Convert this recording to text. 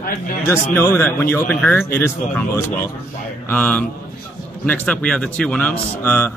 Just know that when you open her, it is full combo as well. Next up, we have the 2 one-ofs.